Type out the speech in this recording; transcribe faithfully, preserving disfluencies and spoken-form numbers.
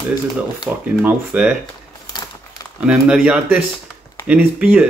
There's his little fucking mouth there. And then he had this in his beard.